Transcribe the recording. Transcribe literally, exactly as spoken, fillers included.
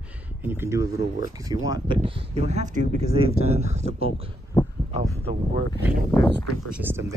And you can do a little work if you want, but you don't have to because they've done the bulk of the work. There's a sprinkler system there.